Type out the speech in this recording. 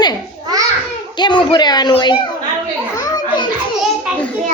ને કેમ ઊભું રહેવાનું હોય?